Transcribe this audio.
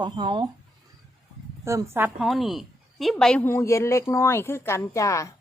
ของเฮา เพิ่มทรัพย์เฮานี่ มีใบหูเย็นเล็กน้อยคือกันจ้า